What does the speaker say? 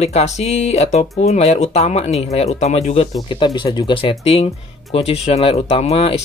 Aplikasi ataupun layar utama nih, layar utama juga tuh kita bisa juga setting kunci susunan layar utama,